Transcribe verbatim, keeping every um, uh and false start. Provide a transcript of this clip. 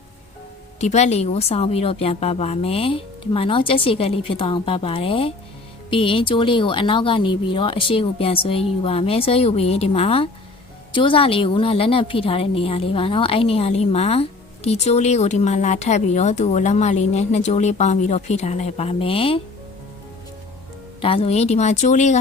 ဒီဘက်လေးကိုစောင်းပြီးတော့ပြန်ပတ်ပါမယ်။ဒီမှာနော်ကြက်ခြေခတ်လေးဖြစ်သွားအောင်ပတ်ပါတယ်။ပြီးရင်ကြိုးလေးကိုအနောက်ကနေပြီးတော့အရှေ့ကိုပြန်ဆွဲယူပါမယ်။ဆွဲယူပြီးရင်ဒီမှာကြိုးစလေးကိုနော်လက်နဲ့ဖိထားတဲ့နေရာလေးပါနော်။အဲ့နေရာလေးမှာဒီကြိုးလေးကိုဒီမှာလာထပ်ပြီးတော့သူ့ကိုလက်မလေးနဲ့နှစ်ကြိုးလေးပေါင်းပြီးတော့ဖိထားလိုက်ပါမယ်။ဒါဆိုရင်ဒီမှာကြိုးလေးက